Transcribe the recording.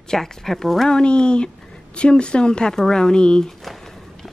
Jack's Pepperoni, Tombstone Pepperoni.